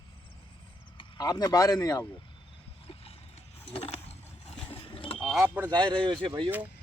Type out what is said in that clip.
આપને બહાર નહીં આવવું. આ પણ જઈ રહ્યો છે ભાઈઓ.